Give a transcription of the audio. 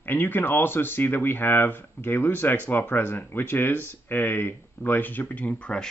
And you can also see that we have Gay-Lussac's law present, which is a relationship between pressure